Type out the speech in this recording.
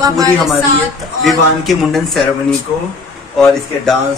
पूरी हमारी विवान के मुंडन सेरेमनी को और इसके डांस।